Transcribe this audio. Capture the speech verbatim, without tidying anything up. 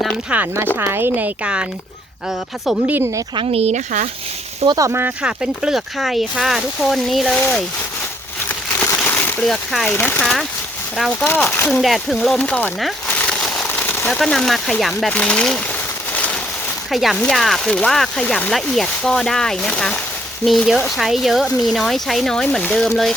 นำถ่านมาใช้ในการผสมดินในครั้งนี้นะคะ ตัวต่อมาค่ะเป็นเปลือกไข่ค่ะ ทุกคนนี่เลย เปลือกไข่นะคะ เราก็ผึ่งแดดผึ่งลมก่อนนะ แล้วก็นำมาขยำแบบนี้ ขยำหยาบหรือว่าขยำละเอียดก็ได้นะคะ มีเยอะใช้เยอะมีน้อยใช้น้อยเหมือนเดิมเลย